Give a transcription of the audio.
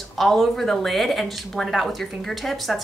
All over the lid and just blend it out with your fingertips. That's